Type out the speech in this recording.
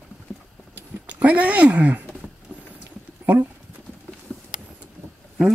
かいかい。あれ？